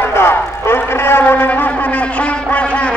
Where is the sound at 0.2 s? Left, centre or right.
Left.